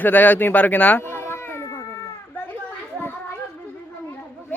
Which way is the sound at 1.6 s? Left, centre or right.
Left.